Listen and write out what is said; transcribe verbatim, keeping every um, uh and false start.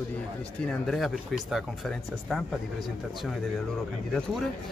Di Cristina e Andrea per questa conferenza stampa di presentazione delle loro candidature.